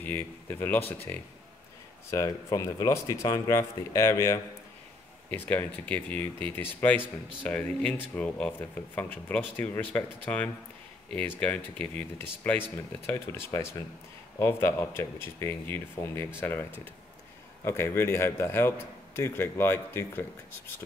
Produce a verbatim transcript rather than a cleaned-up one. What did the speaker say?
You the velocity. So from the velocity time graph, the area is going to give you the displacement. So the integral of the function velocity with respect to time is going to give you the displacement, the total displacement of that object which is being uniformly accelerated. Okay, really hope that helped. Do click like, do click subscribe.